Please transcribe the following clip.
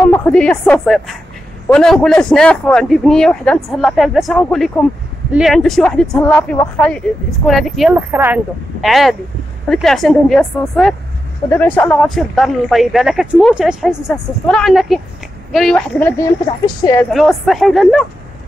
ما خدي لي الصوصيط، وأنا نقول جناف وعندي بنيه وحده نتهلا فيها البنات. غنقول لكم اللي عنده شي واحد يتهلا فيه واخا تكون هذيك هي الأخرى عنده عادي. خديت لها 20 درهم ديال الصوصيط، ودابا ان شاء الله غنمشي للدار نطيبها. أنا كتموت على شي حاجة سميتها الصوصيط، ولا انك قالوا لي واحد البنات الدنيا ما كتعرفيش زعما واش صحي ولا لا.